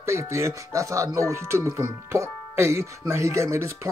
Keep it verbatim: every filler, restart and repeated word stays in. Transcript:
Faith in. That's how I know he took me from point A. Now he got me this point.